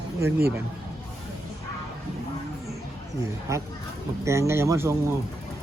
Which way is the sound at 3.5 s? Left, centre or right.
Centre.